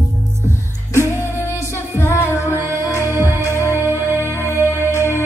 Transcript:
Maybe we should fly away.